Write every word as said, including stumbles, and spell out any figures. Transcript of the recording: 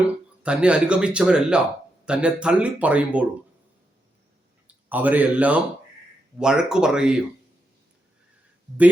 തന്നെ അനുഗമിച്ചവരെല്ലാം തന്നെ തള്ളിപ്പറയുമ്പോഴും അവരെയെല്ലാം വഴക്കു പറയുകയും.